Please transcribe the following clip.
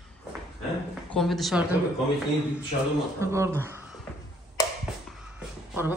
He? Kombi dışarıda. Tabii kombi dışarıda olmaz. Bak orada. Araba.